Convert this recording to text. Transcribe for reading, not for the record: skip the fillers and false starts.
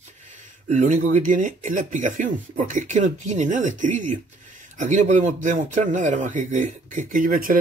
Lo único que tiene es la explicación, porque es que no tiene nada este vídeo. Aquí no podemos demostrar nada, nada más que yo voy a echar.